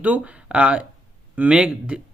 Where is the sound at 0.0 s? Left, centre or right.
Right.